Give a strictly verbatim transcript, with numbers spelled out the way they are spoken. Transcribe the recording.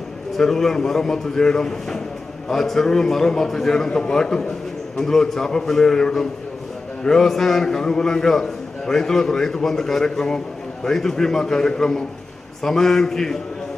చెరువులను మరమ్మతు చేయడం, ఆ చెరువులను మరమ్మతు చేయడంతో పాటు అందులో చేప పిల్లలు వేయడం, వ్యవసాయానికి అనుగుణంగా రైతులకు రైతు బంధు కార్యక్రమం, రైతు బీమా కార్యక్రమం, సమయానికి.